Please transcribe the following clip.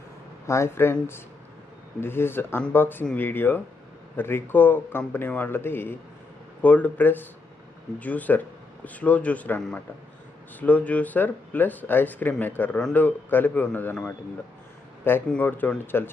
Hi friends, this is unboxing video. Rico company వాళ్ళది cold press juicer, slow juicer అనమాట. Slow juicer plus ice cream maker రెండు కలిపి ఉన్నది అనమాట. ఇందులో ప్యాకింగ్ కూడా చూడండి, చాలా.